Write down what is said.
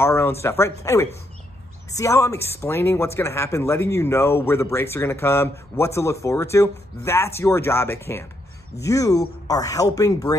Our own stuff, right? Anyway, see how I'm explaining what's gonna happen, letting you know where the breaks are gonna come, what to look forward to? That's your job at camp. You are helping bring